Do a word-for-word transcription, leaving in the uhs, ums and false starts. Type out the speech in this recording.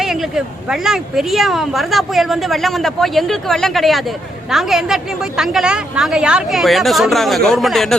எங்களுக்கு வெள்ளம் பெரிய வரதா புயல் வந்து வெள்ளம் வந்தப்போ எங்களுக்கு வெள்ளம் கிடையாது. நாங்க எந்த இடத்துலயும் போய் தங்கல. நாங்க யாருக்கும் இப்ப என்ன சொல்றாங்க கவர்மெண்ட்? என்ன?